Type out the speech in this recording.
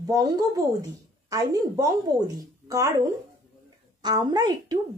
বঙ্গবৌদি, I mean বংবৌদি, কারণ আমরা একটু।